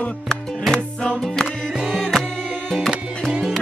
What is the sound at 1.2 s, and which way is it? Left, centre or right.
Music, centre.